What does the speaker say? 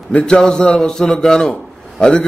నిత్యావసరాల వస్తువులకు గాను అధిక.